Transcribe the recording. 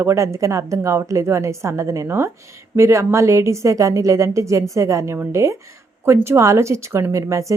కూడా అందుకని అర్థం కావట్లేదు అనేసి అన్నది నేను. మీరు అమ్మ లేడీసే కానీ లేదంటే జెంట్సే కానివ్వండి, కొంచెం ఆలోచించుకోండి మీరు మెసేజ్.